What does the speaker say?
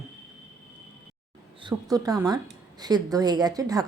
শুক্তোটা আমার সেদ্ধ হয়ে গেছে, ঢাকা।